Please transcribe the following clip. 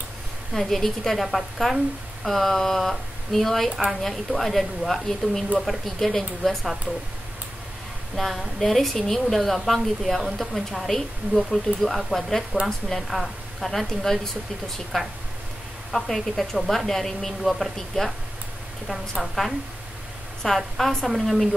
Nah, jadi kita dapatkan nilai A-nya itu ada 2, yaitu min 2/3 dan juga 1. Nah, dari sini udah gampang gitu ya untuk mencari 27A kuadrat kurang 9A, karena tinggal disubstitusikan. Oke, kita coba dari min 2/3. Kita misalkan saat A sama dengan min